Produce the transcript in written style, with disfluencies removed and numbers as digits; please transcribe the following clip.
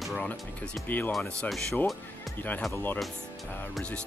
On it because your beer line is so short, you don't have a lot of resistance.